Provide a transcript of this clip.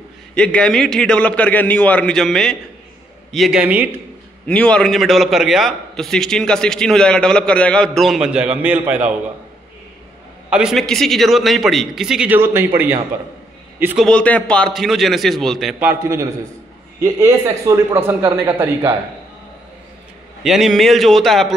ये गैमीट ही डेवलप कर गया न्यू ऑर्गेनिज्म में, ये gamete new organism में डेवलप कर गया तो 16 का 16 हो जाएगा, डेवलप कर जाएगा, ड्रोन बन जाएगा, मेल पैदा होगा। अब इसमें किसी की जरूरत नहीं पड़ी, किसी की जरूरत नहीं पड़ी यहां पर। इसको बोलते हैं पार्थिनोजेनेसिस, बोलते हैं पार्थिनोजेनेसिस। ये एसेक्सुअल रिप्रोडक्शन करने का तरीका है, यानी मेल जो होता है।